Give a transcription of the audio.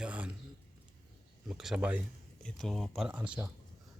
Yan. Magkasabay. Ito para ano siya.